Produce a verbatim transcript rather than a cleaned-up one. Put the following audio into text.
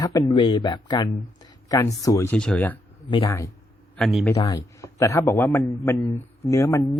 ถ้าเป็น way แบบการการสวยเฉยๆอ่ะไม่ได้ อันนี้ไม่ได้ แต่ถ้าบอกว่ามันมันเนื้อมัน